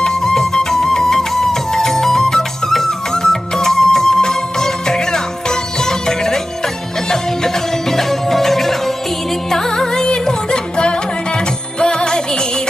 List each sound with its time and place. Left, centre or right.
0.0 s music: centre